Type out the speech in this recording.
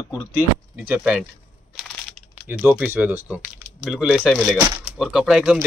कुर्ती, नीचे पैंट, ये दो पीस हुए दोस्तों, बिल्कुल ऐसा ही मिलेगा। और कपड़ा एकदम।